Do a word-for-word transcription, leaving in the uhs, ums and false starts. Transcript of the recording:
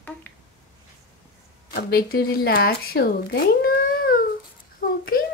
अब बेटू रिलैक्स हो गई ना, हो गई।